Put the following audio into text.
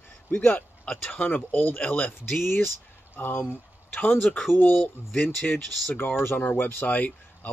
We've got a ton of old LFDs, tons of cool vintage cigars on our website.